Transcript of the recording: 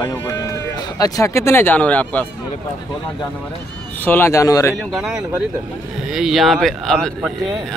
अच्छा, कितने जानवर हैं आपके पास? मेरे पास 16 जानवर हैं। 16 जानवर है यहाँ पे। अब।